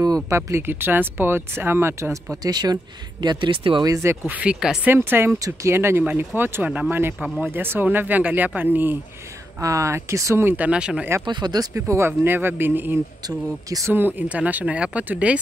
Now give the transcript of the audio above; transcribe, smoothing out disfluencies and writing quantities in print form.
Public transport ama transportation ndio at least waweze kufika same time, tukienda nyumbani kwao tuandamane pamoja. So unavyoangalia hapa ni Kisumu International Airport. For those people who have never been into Kisumu International Airport, today.